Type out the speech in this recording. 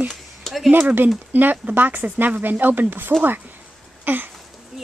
Okay. The box has never been opened before.